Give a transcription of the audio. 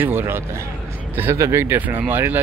बोल रहा होता है। This is the big difference. हमारे।